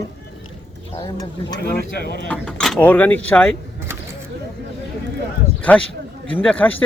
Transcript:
Çayımız Organik çay, organik. Organik çay. Günde kaç?